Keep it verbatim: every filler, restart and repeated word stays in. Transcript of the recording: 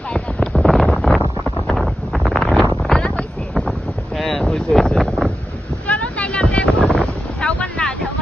হ্যাঁ, হয়েছে হয়েছে। চলো তাইলে আমরা এখন ঝাউবন না।